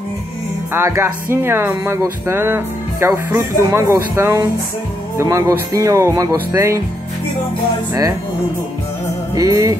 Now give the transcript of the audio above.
A Garcinia mangostana, que é o fruto do mangostão, do mangostinho ou mangostem, né? E